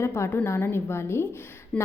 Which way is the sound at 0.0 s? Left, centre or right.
Left.